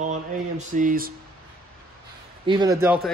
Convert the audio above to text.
On AMCs, even a Delta.